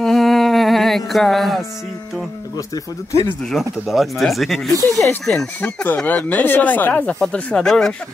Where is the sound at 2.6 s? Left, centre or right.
Left.